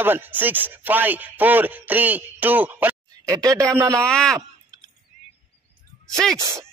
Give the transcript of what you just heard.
7 6 5 4 3 2 1. At a time Nana 6.